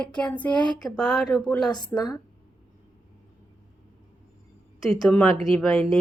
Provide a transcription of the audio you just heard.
কেন যে একবারও বলাস না? তুই তো মাগরিব আইলে।